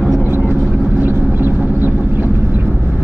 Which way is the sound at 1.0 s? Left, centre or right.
Right.